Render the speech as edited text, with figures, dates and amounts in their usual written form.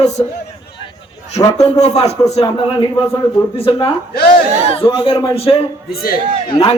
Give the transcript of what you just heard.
স্বতন্ত্র পাশ করছে। আপনারা নির্বাচনে ভোট দিচ্ছেন না? জোয়াগের মানুষে।